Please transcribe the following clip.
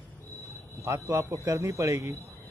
बात तो आपको करनी पड़ेगी।